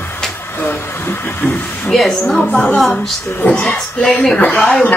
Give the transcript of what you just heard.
Yes, no, Baba is explaining why.